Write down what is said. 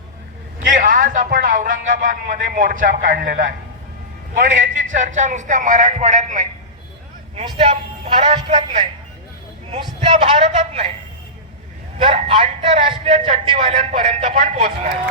की आज आपण औरंगाबाद मध्ये मोर्चा काढलेला आहे, पण ह्याची चर्चा नुसत्या मराठवाड्यात नाही, नुसत्या महाराष्ट्रात नाही, नुसत्या भारतात नाही, तर आंतरराष्ट्रीय चड्डीवाल्यांपर्यंत पण पोहोचणार.